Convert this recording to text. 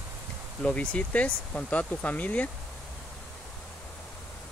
Lo visites con toda tu familia.